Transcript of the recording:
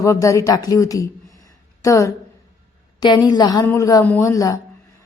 जबाबदारी टाकली होती. तर त्यांनी लहान मुलगा मोहनला.